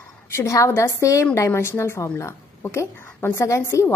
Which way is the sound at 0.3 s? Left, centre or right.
Left.